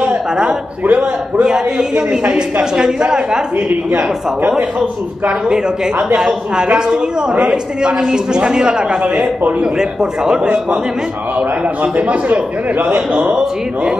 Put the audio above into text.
Parar. Prueba y ha tenido ministros que han ido a la cárcel. Y Griñán, por favor. Que han dejado sus cargos. Pero que han dejado sus cargos, ¿habéis tenido o no habéis tenido ministros que han ido a la cárcel? Hombre, por favor, respóndeme. Ahora no hace mucho. No, sí, no.